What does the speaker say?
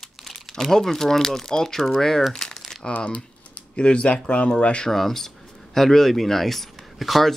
I'm hoping for one of those ultra rare, either Zekrom or Reshiroms. That'd really be nice. The cards